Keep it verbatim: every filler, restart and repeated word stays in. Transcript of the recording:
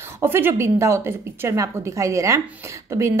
और फिर जो बिंदा होता है, जो पिक्चर में आपको दिखाई दे रहा है, तो बिंदा।